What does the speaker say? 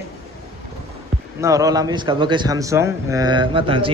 No ro lama iska bo khe Samsung, ma tang.